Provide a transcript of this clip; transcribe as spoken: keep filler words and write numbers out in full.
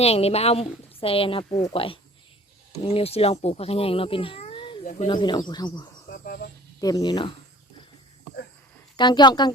แยงนี่มาเอาแซนะปลูกไว้ มิวสิลองปลูกผักขะแยงเนาะพี่นี่ พูดเนาะพี่น้องพูดทางพูด เต็มอยู่เนาะ กลางจ้องกลาง